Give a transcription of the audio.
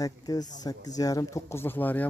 8, 8,5, 9liklari ham.